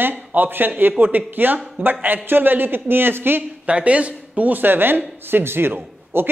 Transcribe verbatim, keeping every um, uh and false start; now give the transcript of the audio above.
Option A को टिक किया, but actual value कितनी है इसकी, that is two seven six zero. Okay.